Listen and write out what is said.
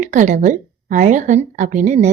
கடவுள், அழகன் அப்படின்னு.